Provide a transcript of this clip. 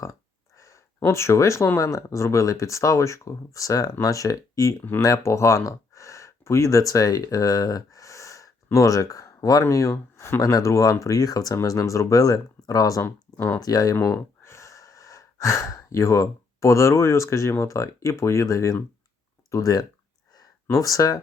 От що вийшло в мене, зробили підставочку, все наче і непогано. Поїде цей ножик в армію. У мене друган приїхав, це ми з ним зробили разом. От, я йому його подарую, скажімо так, і поїде він туди. Ну все.